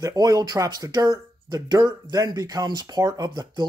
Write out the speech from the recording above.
The oil traps the dirt. The dirt then becomes part of the